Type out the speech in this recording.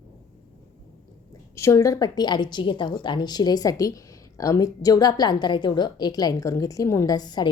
Shoulder पट्टी 2.5ची घेत आहोत आणि शिलाईसाठी मी जेवढं आपलं अंतर आहे तेवढं एक लाईन करून घेतली. मुंडा.